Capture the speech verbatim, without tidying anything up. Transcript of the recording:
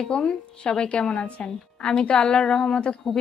আলাইকুম, সবাই কেমন আছেন? আমি তো আল্লাহর রহমতে খুবই।